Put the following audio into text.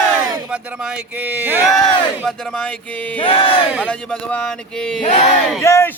భద్రమాయికి, భద్రమాయికి, బాలాజీ భగవానికి జై.